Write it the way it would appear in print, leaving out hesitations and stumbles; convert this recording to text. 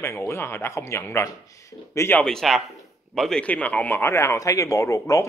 Bàn ủi họ đã không nhận rồi. Lý do vì sao? Bởi vì khi mà họ mở ra họ thấy cái bộ ruột đốt.